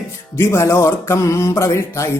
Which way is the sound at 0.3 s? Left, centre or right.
Left.